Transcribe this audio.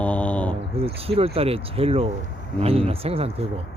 그래서 7월 달에 제일로 많이 생산되고.